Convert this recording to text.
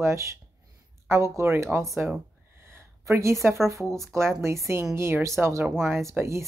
Flesh, I will glory also. For ye suffer fools gladly, seeing ye yourselves are wise, but ye